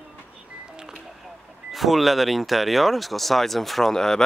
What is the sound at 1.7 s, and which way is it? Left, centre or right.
Speech, centre.